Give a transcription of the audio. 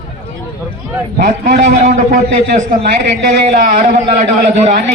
13వ round పూర్తి చేసుకున్నాయి. 2600 అడుగుల దూరాన్ని.